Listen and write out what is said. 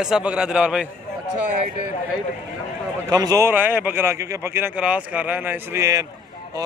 ऐसा बकरा दिलावर भाई? अच्छा हाइट है, हाइट कमज़ोर है बकरा, क्योंकि बकरा क्रॉस कर रहा है ना, इसलिए। और।